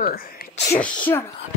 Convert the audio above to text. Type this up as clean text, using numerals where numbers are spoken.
Just shut up.